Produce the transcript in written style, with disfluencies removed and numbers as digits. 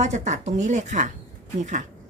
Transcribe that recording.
ก็จะตัดตรงนี้เลยค่ะ นี่ค่ะ